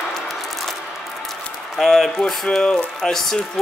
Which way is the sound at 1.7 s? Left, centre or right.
Centre.